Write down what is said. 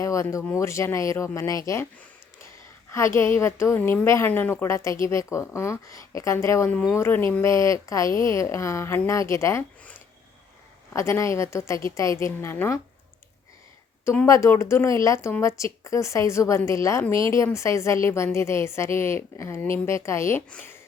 ಒಂದು 3 ಜನ ಇರೋ ಮನೆಗೆ. ಹಾಗೆ ಇವತ್ತು ನಿಂಬೆಹಣ್ಣನ್ನು ಕೂಡ ತೆಗಿಬೇಕು, ಯಾಕಂದರೆ ಒಂದು 3 ನಿಂಬೆಕಾಯಿ ಹಣ್ಣಾಗಿದೆ, ಅದನ್ನು ಇವತ್ತು ತೆಗಿತಾ ಇದ್ದೀನಿ ನಾನು. ತುಂಬ ದೊಡ್ಡದೂ ಇಲ್ಲ, ತುಂಬ ಚಿಕ್ಕ ಸೈಜು ಬಂದಿಲ್ಲ, ಮೀಡಿಯಮ್ ಸೈಜಲ್ಲಿ ಬಂದಿದೆ ಈ ಸರಿ ನಿಂಬೆಕಾಯಿ.